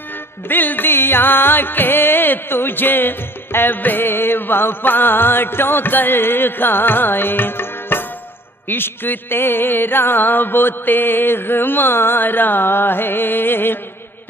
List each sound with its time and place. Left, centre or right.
0.5 s music: left